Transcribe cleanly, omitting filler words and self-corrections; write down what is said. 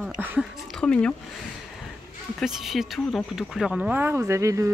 C'est trop mignon. Un petit faitout donc de couleur noire. Vous avez le